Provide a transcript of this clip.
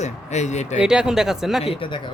এই যে এটা। এটা এখন দেখাচ্ছেন নাকি? এটা দেখা।